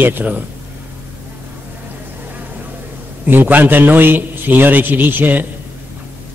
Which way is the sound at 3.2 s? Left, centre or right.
Right.